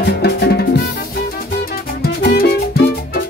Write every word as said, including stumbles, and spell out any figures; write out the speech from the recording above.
(no speech)